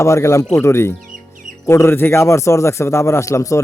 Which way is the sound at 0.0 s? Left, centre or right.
Left.